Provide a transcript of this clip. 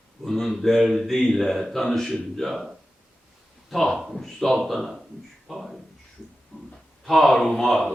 Bunun derdiyle tanışınca tahtmış, saltanatmış, paymış, tarumar.